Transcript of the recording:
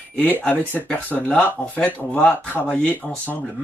Et avec cette personne-là, en fait, on va travailler ensemble.